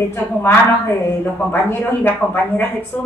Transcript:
Derechos Humanos de los compañeros y las compañeras de EXUM.